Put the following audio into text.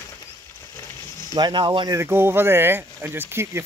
Right now I want you to go over there and just keep your